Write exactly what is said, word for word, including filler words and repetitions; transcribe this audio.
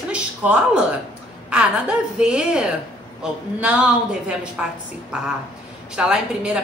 Na escola? Ah, nada a ver. Bom, não devemos participar. Está lá em primeira.